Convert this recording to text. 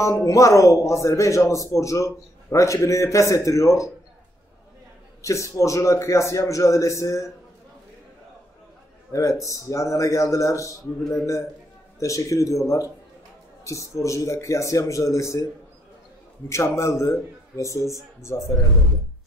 Umarov, Azerbaycanlı sporcu rakibini pes ettiriyor. İki sporcuyla kıyasıya mücadelesi. Evet, yan yana geldiler. Birbirlerine teşekkür ediyorlar. İki sporcuyla kıyasıya mücadelesi mükemmeldi ve söz Muzaffer Erdem'de.